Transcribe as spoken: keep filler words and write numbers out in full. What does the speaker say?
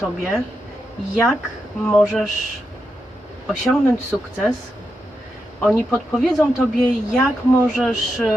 Tobie, jak możesz osiągnąć sukces. Oni podpowiedzą Tobie, jak możesz.